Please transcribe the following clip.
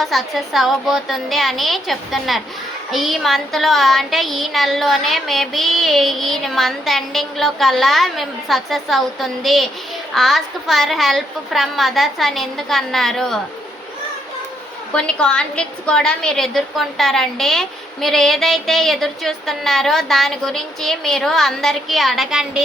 Success అవ్వబోతుంది అని చెప్తున్నారు. ఈ మంత్లో అంటే ఈ నెలలోనే, మేబీ ఈ మంత్ ఎండింగ్లో కల్లా మేము సక్సెస్ అవుతుంది. Ask for help from others అని ఎందుకు అన్నారు? కొన్ని కాన్ఫ్లిక్ట్స్ కూడా మీరు ఎదుర్కొంటారండి. మీరు ఏదైతే ఎదురు చూస్తున్నారో దాని గురించి మీరు అందరికీ అడగండి.